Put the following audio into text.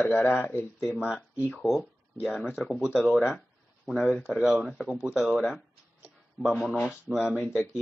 Cargará el tema hijo ya a nuestra computadora. Una vez descargado nuestra computadora, vámonos nuevamente aquí.